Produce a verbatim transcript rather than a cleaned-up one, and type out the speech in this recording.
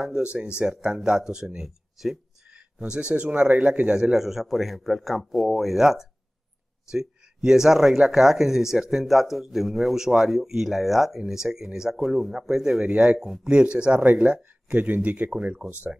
Se insertan datos en ella, ¿sí? Entonces es una regla que ya se le asocia, por ejemplo, al campo edad, ¿sí? Y esa regla, cada que se inserten datos de un nuevo usuario y la edad en, ese, en esa columna, pues debería de cumplirse esa regla que yo indique con el constraint.